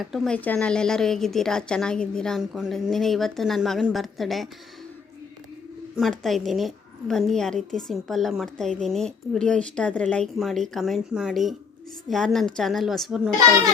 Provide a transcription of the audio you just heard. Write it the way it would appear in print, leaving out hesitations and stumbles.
To my channel. ಎಲ್ಲರೂ ಹೇಗಿದ್ದೀರಾ? ಚೆನ್ನಾಗಿದ್ದೀರಾ ಅಂದ್ಕೊಂಡಿದ್ದೀನಿ. ಇವತ್ತು ನನ್ನ ಮಗನ ಬರ್ತಡೇ ಮಾಡ್ತಾಯಿದ್ದೀನಿ. ಬನ್ನಿ, ಯಾವ ರೀತಿ ಸಿಂಪಲ್ಲಾಗಿ ಮಾಡ್ತಾಯಿದ್ದೀನಿ. ವಿಡಿಯೋ ಇಷ್ಟ ಆದರೆ ಲೈಕ್ ಮಾಡಿ, ಕಮೆಂಟ್ ಮಾಡಿ. ಯಾರು ನನ್ನ ಚಾನಲ್ ಹೊಸಬರು ನೋಡ್ತಾ ಇದ್ದೀರಾ.